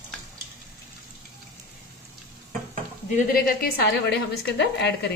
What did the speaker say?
धीरे धीरे करके सारे वड़े हम इसके अंदर ऐड करेंगे।